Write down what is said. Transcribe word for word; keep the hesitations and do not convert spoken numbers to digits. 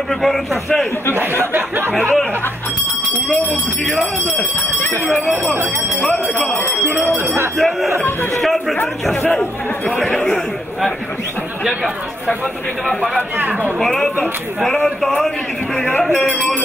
quarantasei. Allora, un uomo così grande, una roba, guarda qua, una roba del genere, scarpe trentasei. Eh, sa quanto che va pagato? quaranta, quaranta anni che ti mega, eh,